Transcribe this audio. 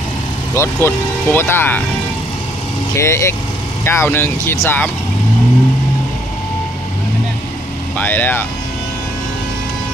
รถขุดคูโบต้า KX 91-3 ไปแล้ว